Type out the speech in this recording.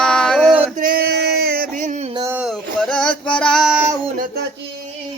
गोत्रे भिन्न परस्पराहून तची.